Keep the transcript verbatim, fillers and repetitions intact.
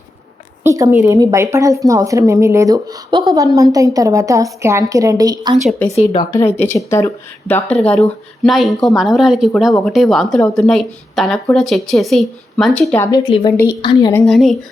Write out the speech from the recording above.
ఇక మీరేమీ భయపడాల్సిన అవసరం ఏమీ లేదు, ఒక వన్ మంత్ అయిన తర్వాత స్కాన్కి రండి అని చెప్పేసి డాక్టర్ అయితే చెప్తారు. డాక్టర్ గారు, నా ఇంకో మనవరాలికి కూడా ఒకటే వాంతులు అవుతున్నాయి, తనకు కూడా చెక్ చేసి మంచి ట్యాబ్లెట్లు ఇవ్వండి అని అనగానే.